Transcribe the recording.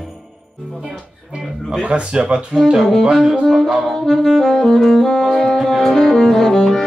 Après, s'il n'y a pas tout le monde qui accompagne, c'est pas grave, hein.